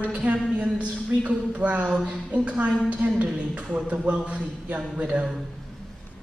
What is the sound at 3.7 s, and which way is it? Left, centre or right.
Speech, right.